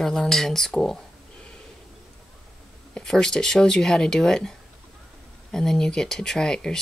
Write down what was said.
Are learning in school. At first it shows you how to do it, and then you get to try it yourself.